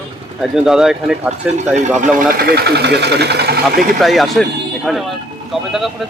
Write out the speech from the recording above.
একজন দাদা এখানে খাচ্ছেন, তাই ভাবলাম ওনার থেকে একটু জিজ্ঞেস করি। আপনি কি প্রায় আসেন এখানে? কবে টাকা করে।